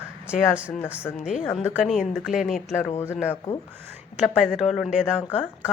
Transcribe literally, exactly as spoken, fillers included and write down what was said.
చేయాల్సింది వస్తుంది. అందుకని ఎందుకు లేని ఇట్లా రోజు నాకు ఇట్లా పది రోజులు ఉండేదాకా.